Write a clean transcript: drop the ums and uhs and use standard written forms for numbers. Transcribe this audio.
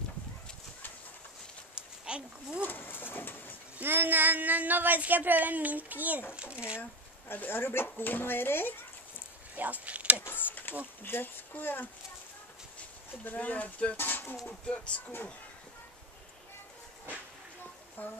Jeg er god. Nå skal jeg prøve min pil. Ja. Har du blitt god nå, Erik? Ja, dødsgod. Dødsgod, ja. Så bra. Vi er dødsgod, dødsgod.